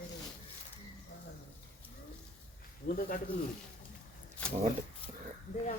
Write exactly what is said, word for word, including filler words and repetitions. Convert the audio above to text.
അങ്ങോട്ട്.